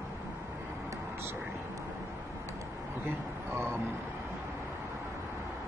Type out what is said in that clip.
Sorry. Okay.